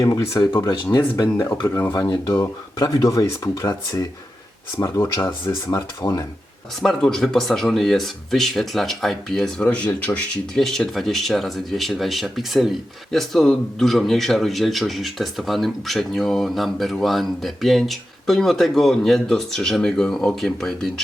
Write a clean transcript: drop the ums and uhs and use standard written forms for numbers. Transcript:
Mogli sobie pobrać niezbędne oprogramowanie do prawidłowej współpracy smartwatcha ze smartfonem. Smartwatch wyposażony jest w wyświetlacz IPS w rozdzielczości 220 x 220 pikseli. Jest to dużo mniejsza rozdzielczość niż w testowanym uprzednio Number One D5. Pomimo tego nie dostrzeżemy go okiem pojedynczym.